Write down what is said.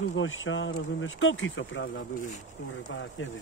Gościa, rozumiesz, koki co prawda były, kurwa, jak nie wiem.